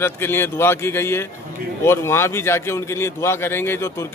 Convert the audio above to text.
के लिए दुआ की गई है और वहाँ भी जाके उनके लिए दुआ करेंगे जो तुर्की।